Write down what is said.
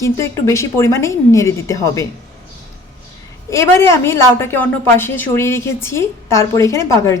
কিন্তু একটু বেশি পরিমাণেই নেড়ে দিতে হবে। এবারে আমি লাউটাকে অন্য পাশে সরিয়ে রেখেছি, তারপর এখানে বাগার।